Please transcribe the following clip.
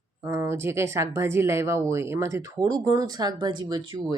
જે કંઈ શાકભાજી લાવ્યા હોય એમાંથી થોડું ઘણું જ શાકભાજી બચ્યું હોય.